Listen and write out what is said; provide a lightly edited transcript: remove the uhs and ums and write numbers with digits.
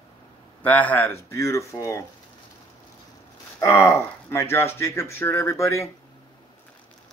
That hat is beautiful. Ah, my Josh Jacobs shirt, everybody.